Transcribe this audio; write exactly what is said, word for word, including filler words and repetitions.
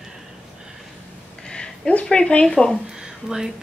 It was pretty painful. Like.